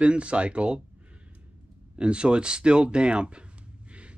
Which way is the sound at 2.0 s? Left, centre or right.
Right.